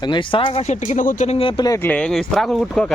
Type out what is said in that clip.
ఇంకా ఇస్త్రాకు చెట్టు కింద కూర్చొని ఇంకా ప్లేట్లే, ఇంకా ఇస్త్రాకు కుట్టుకోక.